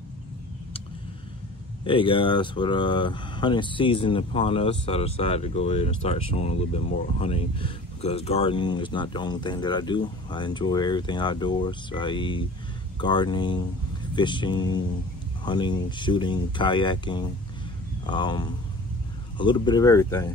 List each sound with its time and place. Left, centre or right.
1.9 s speech: centre